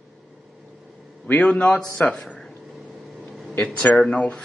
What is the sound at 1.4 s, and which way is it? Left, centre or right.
Speech, centre.